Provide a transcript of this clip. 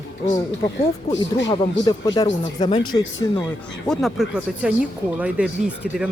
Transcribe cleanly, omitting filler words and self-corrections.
Упаковку, і друга вам буде в подарунок за меншою ціною. От, наприклад, оця Нікола йде 290.